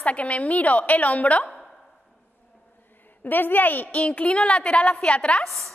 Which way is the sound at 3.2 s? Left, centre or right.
Left.